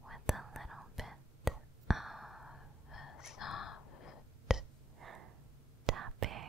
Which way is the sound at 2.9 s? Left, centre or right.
Left.